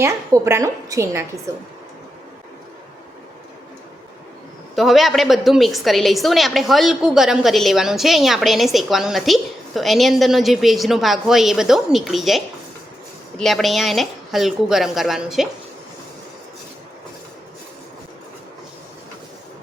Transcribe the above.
અહીંયા કોપરાનું છીણ નાખીશું. તો હવે આપણે બધું મિક્સ કરી લઈશું અને આપણે હલકું ગરમ કરી લેવાનું છે. અહીંયા આપણે એને શેકવાનું નથી, તો એની અંદરનો જે ભેજનો ભાગ હોય એ બધો નીકળી જાય, એટલે આપણે અહીંયા એને હલકું ગરમ કરવાનું છે.